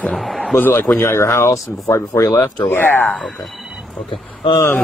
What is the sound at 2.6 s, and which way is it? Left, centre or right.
Speech, left.